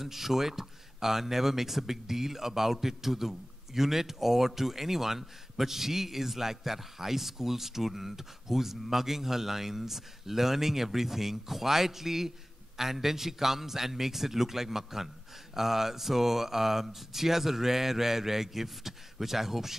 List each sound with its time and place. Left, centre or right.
0.0 s speech: centre